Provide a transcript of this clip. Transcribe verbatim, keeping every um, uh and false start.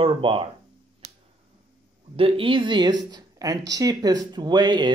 Bar. The easiest and cheapest way.